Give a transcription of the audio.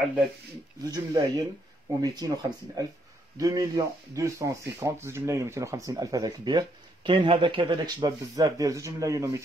على 2,250,000، 2 مليون 250، 2,250,000. هذا كبير. كاين هذا كذلك شباب بزاف، داير 2 ملايين.